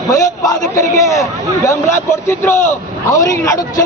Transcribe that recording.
ಭಯೋತ್ಪಾದಕರಿಗೆ ಬೆಂಬಲ ಕೊಡ್ತಿದ್ರು, ಅವರಿಗೆ ನಡುಕ್.